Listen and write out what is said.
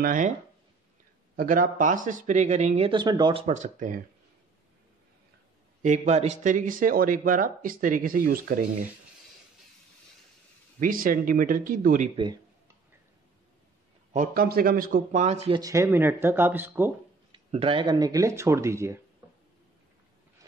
है। अगर आप पास से स्प्रे करेंगे तो इसमें डॉट्स पड़ सकते हैं। एक बार इस तरीके से और एक बार आप इस तरीके से यूज़ करेंगे 20 सेंटीमीटर की दूरी पे, और कम से कम इसको 5 या 6 मिनट तक आप इसको ड्राई करने के लिए छोड़ दीजिए।